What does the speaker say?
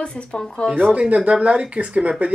Es esponjoso. Y luego te intenté hablar y que es que me pedía.